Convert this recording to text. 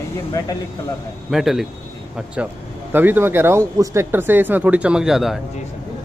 ये metallic colour है। Metallic, अच्छा, तभी तो मैं कह रहा हूँ उस ट्रैक्टर से इसमें थोड़ी चमक ज़्यादा है। जी सर।